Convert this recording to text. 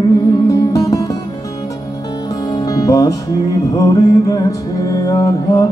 বাঁশি ভরে গেছে আঘাত।